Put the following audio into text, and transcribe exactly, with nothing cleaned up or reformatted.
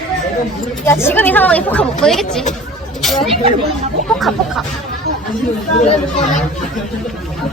야, 지금 이 상황에 포카 못 꺼내겠지? 포카, 포카. 왜 못 꺼내?